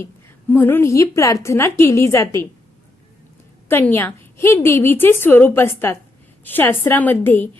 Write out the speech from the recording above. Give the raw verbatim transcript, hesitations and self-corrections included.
म्हणून ही प्रार्थना केली जाते. कन्या हे देवीचे स्वरूप असतात. शास्त्रामध्ये.